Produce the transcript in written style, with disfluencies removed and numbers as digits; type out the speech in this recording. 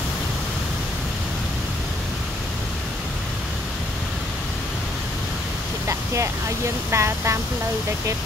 គេដាក់ចែកឲ្យយើងដើរតាមផ្លូវដែលគេ។